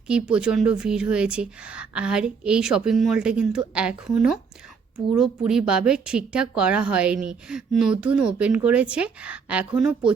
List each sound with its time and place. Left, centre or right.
0.1 s a woman's voice: centre